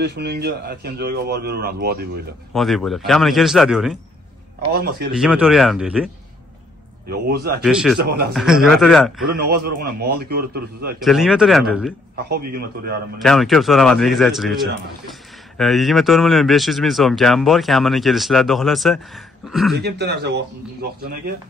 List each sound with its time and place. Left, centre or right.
0.0 s speech: right
2.5 s speech: centre
4.7 s speech: right
5.1 s speech: centre
7.1 s speech: right
7.6 s speech: centre
8.0 s speech: right
8.3 s speech: centre
9.3 s speech: right
11.0 s speech: centre
12.3 s speech: right
13.2 s speech: centre
19.8 s speech: right